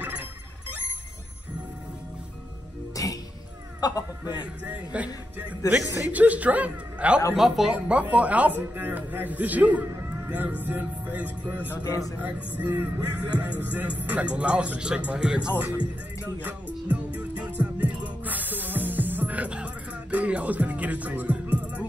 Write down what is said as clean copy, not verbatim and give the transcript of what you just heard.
Dang. Oh man. Mixtape just dropped. Album, my fault. My fault. Album. It's you. No dancing. I'm not gonna lie, I was gonna shake my head. I was Dang, I was gonna get into it.